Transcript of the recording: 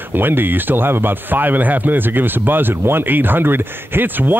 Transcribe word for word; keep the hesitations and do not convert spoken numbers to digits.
Wendy, you still have about five and a half minutes to give us a buzz at one eight hundred hits one.